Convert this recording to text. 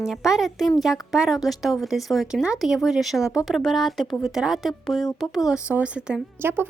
Перед тим, як переоблаштовувати свою кімнату, я вирішила поприбирати, повитирати пил, попилососити. Я